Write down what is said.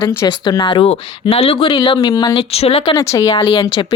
చేస్తున్నారు. నలుగురిలో మిమ్మల్ని చులకన చేయాలి అని చెప్పి.